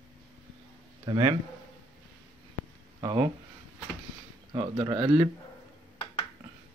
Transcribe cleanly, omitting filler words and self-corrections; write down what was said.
تمام اهو، أقدر اقلب.